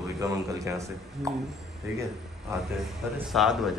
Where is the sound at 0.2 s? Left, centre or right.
Centre.